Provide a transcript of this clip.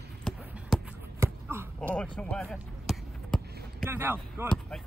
Oh, somewhere. Get it down. Good.